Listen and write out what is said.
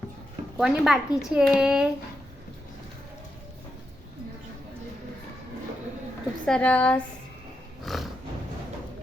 કોને બાકી છે? ખૂબ સરસ.